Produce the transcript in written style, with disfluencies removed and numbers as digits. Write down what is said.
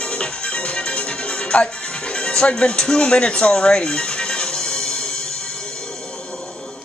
It's like been 2 minutes already.